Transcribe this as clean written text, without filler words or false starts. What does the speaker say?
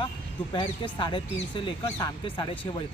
दोपहर के 3:30 से लेकर शाम के 6:30 बजे।